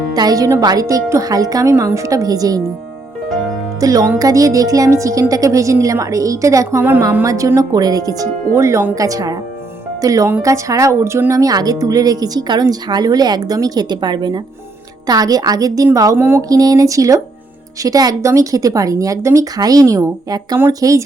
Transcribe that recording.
তাই জন্য বাড়িতে একটু হালকা আমি মাংসটা ভেজেই নিই। তো লঙ্কা দিয়ে দেখলে আমি চিকেনটাকে ভেজে নিলাম। আর এইটা দেখো আমার মাম্মার জন্য করে রেখেছি, ওর লঙ্কা ছাড়া। তো লঙ্কা ছাড়া ওর জন্য আমি আগে তুলে রেখেছি, কারণ ঝাল হলে একদমই খেতে পারবে না। তা আগের দিন বাউ মোমো কিনে এনেছিল, সেটা একদমই খেতে পারিনি, একদমই খাইনি ও, এক কামড় খেয়েই।